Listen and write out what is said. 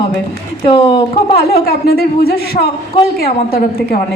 হবে। তো খুব ভালো হোক আপনাদের পুজো, সকলকে আমার তরফ থেকে অনেক।